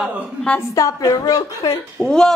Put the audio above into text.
I stop it real quick. Whoa.